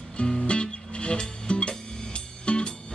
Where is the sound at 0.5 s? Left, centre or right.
Left.